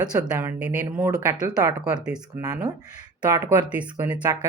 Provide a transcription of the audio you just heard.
చూద్దామండి. నేను 3 కట్టలు తోటకూర తీసుకున్నాను. తోటకూర తీసుకొని చక్కగా